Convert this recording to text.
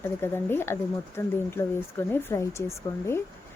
కదండి, అది మొత్తం దీంట్లో వేసుకొని ఫ్రై చేసుకోండి.